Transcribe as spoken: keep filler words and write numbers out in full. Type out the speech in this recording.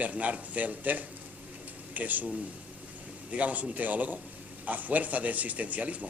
Bernard Welter, que es un, digamos, un teólogo, a fuerza de existencialismo.